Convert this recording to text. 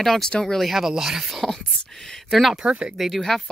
My dogs don't really have a lot of faults. They're not perfect. They do have faults.